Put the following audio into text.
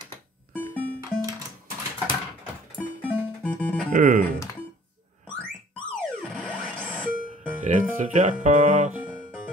Ooh. It's a jackpot.